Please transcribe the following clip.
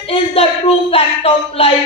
Is the true fact of life.